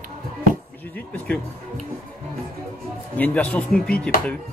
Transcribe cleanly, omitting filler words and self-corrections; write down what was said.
J'hésite parce que il y a une version Snoopy qui est prévue.